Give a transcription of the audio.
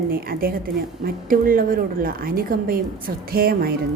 അദ്ദേഹത്തിന് മറ്റുള്ളവരോടുള്ള അനുകമ്പയും ശ്രദ്ധേയമായിരുന്നു.